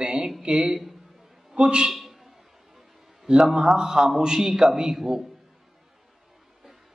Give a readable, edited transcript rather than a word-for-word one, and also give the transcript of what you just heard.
हैं कि कुछ लम्हा खामोशी का भी हो।